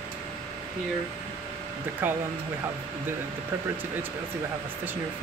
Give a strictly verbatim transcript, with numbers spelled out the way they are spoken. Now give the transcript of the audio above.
Here, the column, we have the, the preparative H P L C, we have a stationary